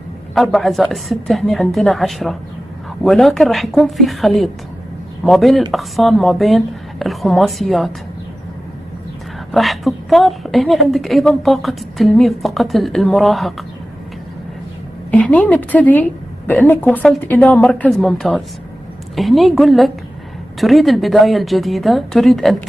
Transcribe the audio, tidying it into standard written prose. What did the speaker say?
4 زائد 6 هني عندنا 10، ولكن راح يكون في خليط ما بين الأغصان ما بين الخماسيات. راح تضطر هني عندك أيضا طاقة التلميذ، طاقة المراهق. هني نبتدي بأنك وصلت إلى مركز ممتاز. هني يقول لك تريد البداية الجديدة، تريد أن.